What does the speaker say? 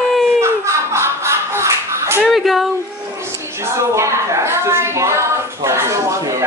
There we go. She still want the cat? Does she want?